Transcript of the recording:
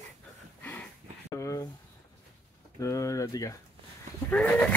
1, 2, 3.